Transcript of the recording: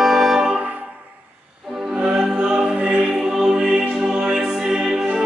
Let the faithful rejoice in